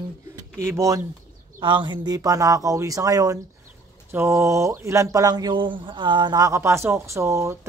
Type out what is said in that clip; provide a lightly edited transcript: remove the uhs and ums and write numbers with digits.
Ibon ang hindi pa nakakauwi sa ngayon. So, ilan pa lang yung nakakapasok. So,